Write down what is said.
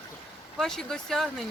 Ваші досягнення.